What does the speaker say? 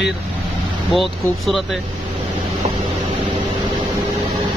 बहुत खूबसूरत है।